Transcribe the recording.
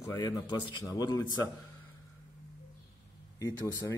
Jedna plastična vodilica. I to sam.